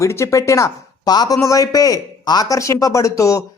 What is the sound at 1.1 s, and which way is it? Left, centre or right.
Speech, left.